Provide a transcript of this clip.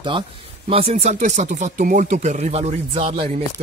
Ma senz'altro è stato fatto molto per rivalorizzarla e rimetterla.